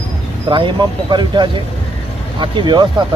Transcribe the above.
ત્રાહિમામ પોકારી ઉઠ્યા છે. આખી વ્યવસ્થા.